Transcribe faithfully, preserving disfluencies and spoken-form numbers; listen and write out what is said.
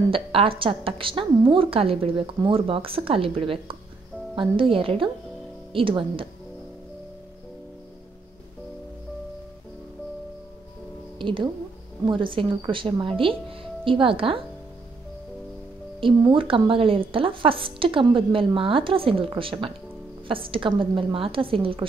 ಒಂದು ಆರ್ಚ್ ಆದ ತಕ್ಷಣ ಮೂರು ಖಾಲಿ ಬಿಡಬೇಕು, ಮೂರು ಬಾಕ್ಸ್ ಖಾಲಿ ಬಿಡಬೇಕು. ಒಂದು, ಎರಡು, ಇದು ಒಂದು, ಇದು ಮೂರು ಸಿಂಗಲ್ ಕ್ರೋಶೆ ಮಾಡಿ. ಇವಾಗ ಈ ಮೂರು ಕಂಬಗಳಿರುತ್ತಲ್ಲ, ಫಸ್ಟ್ ಕಂಬದ ಮೇಲೆ ಮಾತ್ರ ಸಿಂಗಲ್ ಕ್ರೋಶೆ ಮಾಡಿ, ಫಸ್ಟ್ ಕಂಬದ ಮೇಲೆ ಮಾತ್ರ ಸಿಂಗಲ್ ಕ್ರೋಶೆ.